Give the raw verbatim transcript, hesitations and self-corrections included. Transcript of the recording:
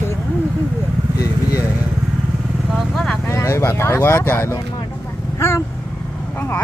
Gì mới về. Còn có bà thấy bà tội quá trời luôn. Không. Con hỏi.